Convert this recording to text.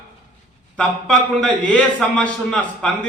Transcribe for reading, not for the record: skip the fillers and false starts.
తప్పకుండా ఏ సమస్య ఉన్నా స్పంది.